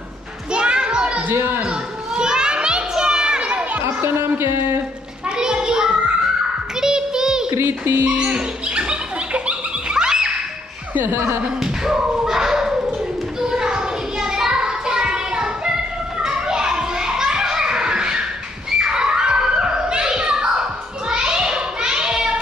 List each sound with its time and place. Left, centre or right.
0.5 s children playing: centre
1.3 s speech: right
1.6 s children playing: centre
3.8 s a sound: right
5.4 s child singing: centre
7.6 s speech: right
8.0 s dog: right
11.1 s speech: right
11.6 s music: centre
13.4 s child singing: centre
18.8 s a sound: centre